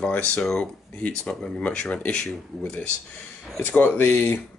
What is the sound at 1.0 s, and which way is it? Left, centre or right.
Speech, left.